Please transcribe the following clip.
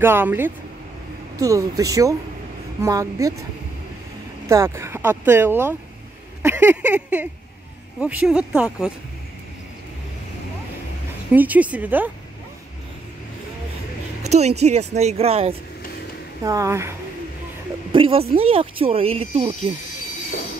Гамлет. Тут еще Макбет. Так, Отелло. В общем, вот так вот. Ничего себе, да? Кто, интересно, играет? Привозные актеры или турки?